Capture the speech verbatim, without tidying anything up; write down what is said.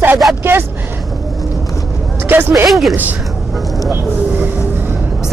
آداب قسم قسم English.